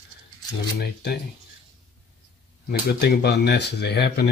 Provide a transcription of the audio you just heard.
Eliminate things. And the good thing about nests is they happen.